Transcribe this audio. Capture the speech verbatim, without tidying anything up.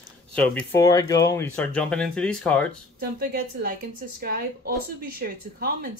So before I go and we start jumping into these cards, Don't forget to like and subscribe. Also be sure to comment.